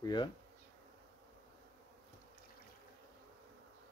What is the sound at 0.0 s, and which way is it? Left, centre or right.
Bee, centre.